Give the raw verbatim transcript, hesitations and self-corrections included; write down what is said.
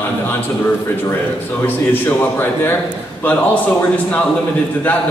Onto the refrigerator. So we see it show up right there. But also, we're just not limited to that.